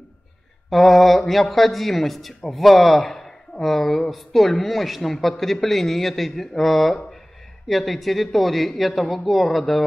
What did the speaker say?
Необходимость в столь мощном подкреплении этой территории, этого города.